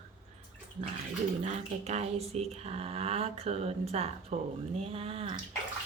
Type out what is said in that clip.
ไหนดูหน้าใกล้ๆสิคะคนสระผมเนี่ย